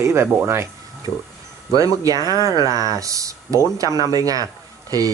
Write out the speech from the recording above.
Về bộ này với mức giá là 450.000 thì.